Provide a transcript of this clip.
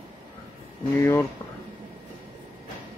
Нью-Йорк.